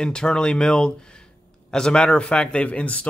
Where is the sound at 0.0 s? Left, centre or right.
Centre.